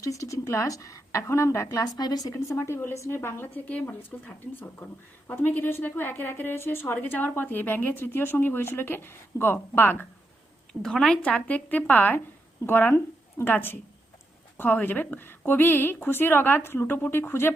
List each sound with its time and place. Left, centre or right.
0.0 s a woman's voice: left
2.3 s a woman's voice: left
5.3 s a woman's voice: left
10.7 s speech: centre
11.2 s a woman's voice: left